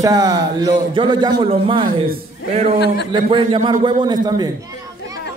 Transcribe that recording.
Sea, yo los llamo los majes, pero le pueden llamar huevones también.